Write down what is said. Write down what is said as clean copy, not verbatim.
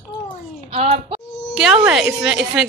और आपको क्या हुआ है इसमें?